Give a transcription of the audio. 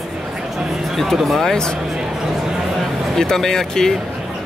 E tudo mais. E também aqui.